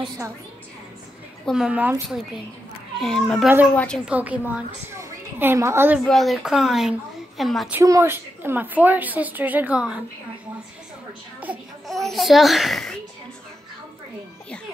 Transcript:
Myself, with my mom sleeping, and my brother watching Pokemon, and my other brother crying, and my four sisters are gone. So, yeah.